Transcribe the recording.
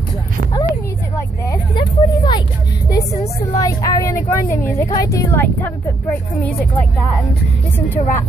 I like music like this because everybody listens to Ariana Grande music. I do like to have a bit break from music like that and listen to rap.